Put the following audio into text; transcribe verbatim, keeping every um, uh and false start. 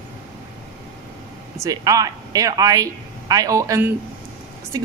The I L I I O N.